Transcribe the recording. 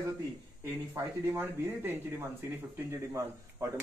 होती. Any 5ची demand, बीनी 10ची demand, सीनी 15ची demand.